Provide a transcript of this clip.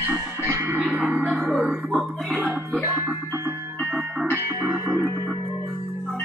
Nó cười quất y hệt vậy đó.